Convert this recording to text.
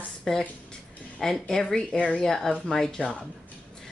Aspect and every area of my job.